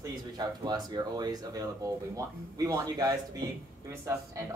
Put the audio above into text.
Please reach out to us. We are always available. We want you guys to be doing stuff, and